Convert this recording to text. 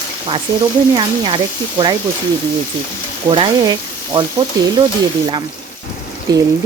পাশের ওভেনে আমি আরেকটি কড়াই বসিয়ে দিয়েছি। কড়াইয়ে অল্প তেলও দিয়ে দিলাম। তেল।